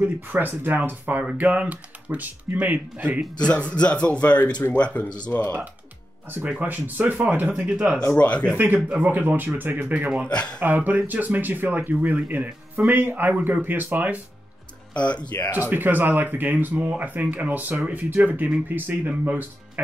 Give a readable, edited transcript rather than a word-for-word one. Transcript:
Really press it down to fire a gun, which you may hate. Does that vary between weapons as well? That's a great question. So far, I don't think it does. Oh, right, okay. You think a rocket launcher would take a bigger one, but it just makes you feel like you're really in it. For me, I would go PS5. Yeah. Just because I like the games more, I think, and also if you do have a gaming PC, then most